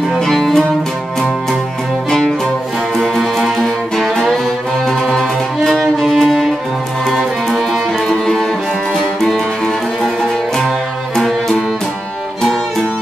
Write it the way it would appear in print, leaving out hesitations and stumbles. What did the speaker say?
(no speech)